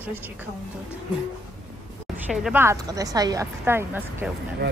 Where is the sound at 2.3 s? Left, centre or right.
Centre.